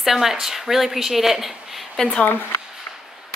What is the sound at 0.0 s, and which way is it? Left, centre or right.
Speech, centre.